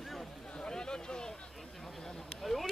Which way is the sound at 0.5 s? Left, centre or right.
Left.